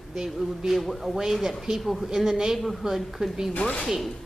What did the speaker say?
It would be a way that people in the neighborhood could be working.